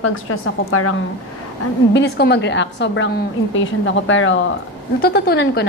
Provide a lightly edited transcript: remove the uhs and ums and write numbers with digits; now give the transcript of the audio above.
Pag stress ako, parang ang bilis ko mag-react. Sobrang impatient ako, pero natututunan ko na.